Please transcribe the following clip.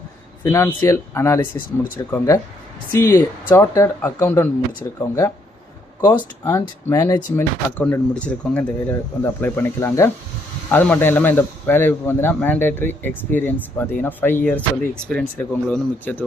Financial analysis முடிச்சிருக்கவங்க, CA chartered accountant முடிச்சிருக்கவங்க, cost and management accountant முடிச்சிருக்கவங்க இந்த வேலை வந்து அப்ளை பண்ணிக்கலாங்க. அது மட்டும் இல்லாமல் இந்த வேலை வந்துன்னா மேண்டேட்ரி எக்ஸ்பீரியன்ஸ் பார்த்தீங்கன்னா 5 இயர்ஸ் வந்து எக்ஸ்பீரியன்ஸ் இருக்கவங்களுக்கு வந்து முக்கியத்துவம்.